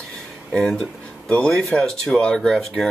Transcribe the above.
And the Leaf has two autographs.